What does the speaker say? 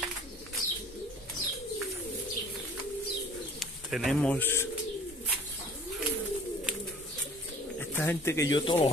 Tenemos esta gente que yo todos los